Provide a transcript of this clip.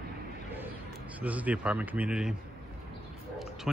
So this is the apartment community.